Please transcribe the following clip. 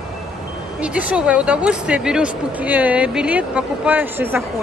Недешевое удовольствие, берешь билет, покупаешь и заходишь.